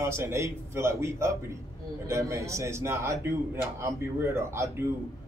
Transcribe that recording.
I'm saying? They feel like we uppity, if that makes sense. Now, I'm be real though, I do.